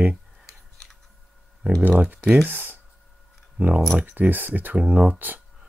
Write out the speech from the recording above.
Maybe like this. No, like this it will not.